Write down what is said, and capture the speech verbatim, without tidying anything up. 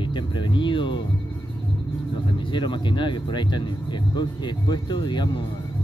Estén prevenidos los remiseros más que nada, que por ahí están expuestos, digamos.